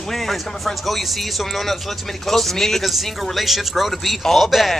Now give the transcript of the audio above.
Friends come and friends go, you see, so I'm known not to let too many close to me because single relationships grow to be all bad.